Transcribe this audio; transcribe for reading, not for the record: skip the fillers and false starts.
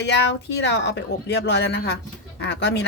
ยาวที่เราเอาไปอบเรียบร้อยแล้วนะคะ ก็มี